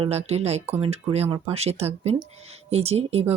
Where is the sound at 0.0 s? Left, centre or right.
Right.